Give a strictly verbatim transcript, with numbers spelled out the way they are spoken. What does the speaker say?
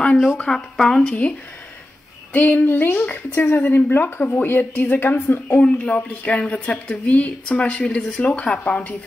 Ein Low Carb Bounty. Den Link beziehungsweise den Blog, wo ihr diese ganzen unglaublich geilen Rezepte, wie zum Beispiel dieses Low Carb Bounty